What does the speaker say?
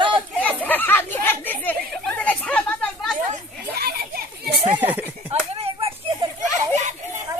Javier dice, ¿dónde le echa la mano al brazo? A mí me llegó aquí cerquita.